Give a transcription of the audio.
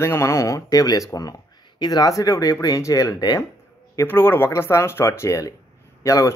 విధంగా మనం టేబుల్ వేసుకున్నాం. ఇది రాసేటప్పుడు ఎప్పుడు ఏం చేయాలంటే ఎప్పుడు కూడా ఒకటి స్థానం స్టార్ట్ చేయాలి. ఎలాగో.